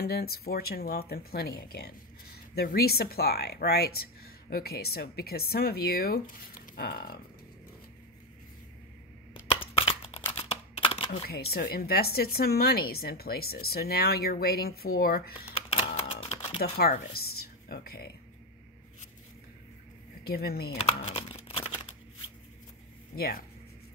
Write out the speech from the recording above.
Abundance, fortune, wealth, and plenty again. The resupply, right? Okay, so because some of you, okay, so invested some monies in places. So now you're waiting for the harvest. Okay. You're giving me, yeah.